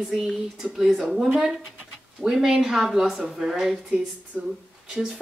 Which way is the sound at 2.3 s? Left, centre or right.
Centre.